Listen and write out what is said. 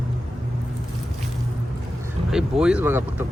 हे बोईज बघा फक्त.